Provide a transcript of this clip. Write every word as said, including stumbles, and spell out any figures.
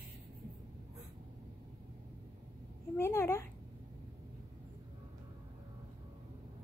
Em bé nào đó?